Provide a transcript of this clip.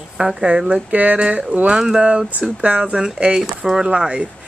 Okay, look at it. One Love 2008 for life.